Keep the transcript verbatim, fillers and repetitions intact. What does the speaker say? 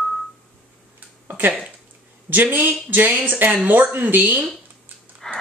Okay. Jimmy, James, and Morton Dean.